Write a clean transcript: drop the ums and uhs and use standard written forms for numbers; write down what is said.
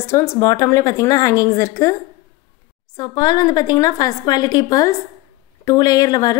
Stones பாட்டம்லேயே பார்த்தீங்கன்னா hangings இருக்குது. So pearl வந்து பார்த்தீங்கன்னா first quality pearls 2 லேயரில் வரும்.